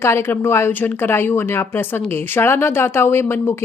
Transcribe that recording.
કાર્યક્રમનું આયોજન કરાયું અને આ પ્રસંગે શાળાના દાતાઓએ મનમૂકી.